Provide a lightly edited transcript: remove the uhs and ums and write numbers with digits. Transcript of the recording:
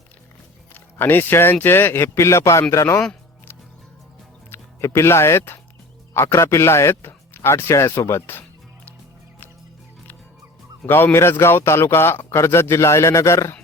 आणि शेळ्यांचे हे पिल्लं पहा मित्रांनो, हे पिल्लं आहेत, 11 पिल्लं आहेत 8 शेळ्यासोबत. गाव मिरजगाव, तालुका कर्जत, जिल्हा अहिल्यानगर.